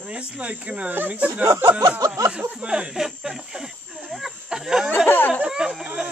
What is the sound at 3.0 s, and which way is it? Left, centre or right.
Speech, centre.